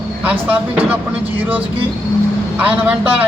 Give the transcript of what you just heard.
ఆయన స్థాపించినప్పటి నుంచి ఈ రోజుకి ఆయన వెంట.